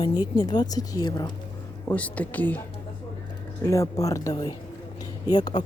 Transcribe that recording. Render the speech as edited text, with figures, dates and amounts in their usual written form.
Різноманітні 20 євро. Ось такий леопардовий. Як.